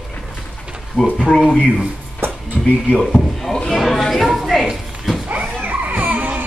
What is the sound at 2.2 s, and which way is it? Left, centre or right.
Music, right.